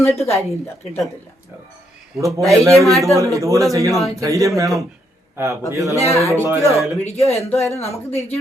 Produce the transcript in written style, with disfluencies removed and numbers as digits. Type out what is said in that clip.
നിന്നിട്ട് കാര്യമില്ല, കിട്ടത്തില്ല. കൂടെ പോയി എല്ലാവരും ധൈര്യമായിട്ട് നമ്മൾ കൂടെ നിന്ന് ഇതുപോലെ ചെയ്യണം, ധൈര്യം വേണം. പുതിയ പിന്നെ അടിക്കോ തലമുറയിലുള്ളവരായാലും പിടിക്കോ എന്തായാലും നമുക്ക് തിരിച്ചു.